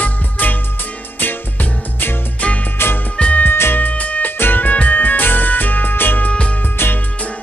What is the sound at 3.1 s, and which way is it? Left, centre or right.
Music, left.